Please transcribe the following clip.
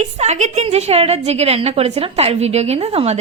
আগের দিন যে সারা রাত জেগে রান্না করেছিলাম তার ভিডিও কিন্তু তোমাদের।